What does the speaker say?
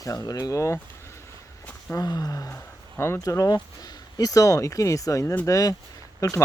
자, 그리고 아무쪼록 있어, 있긴 있어. 있는데 그렇게.